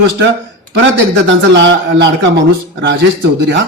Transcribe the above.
गोष्ट, परत एकदा त्यांचा लाडका माणूस राजेश चौधरी हा.